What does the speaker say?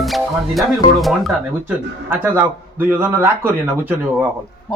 আমার জিলাপির বড় মন টানে, বুঝছো নি? আচ্ছা যাও, দুইজন রাগ করিও না, বুঝছো নি বাবা? এখন।